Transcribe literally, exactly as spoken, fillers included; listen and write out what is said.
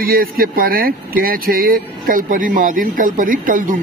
ये इसके पर हैं, कैच है ये, कल परी मादिन, कल परी कल दूंगी।